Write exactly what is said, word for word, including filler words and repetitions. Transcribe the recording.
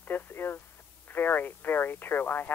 This is very, very true. I have.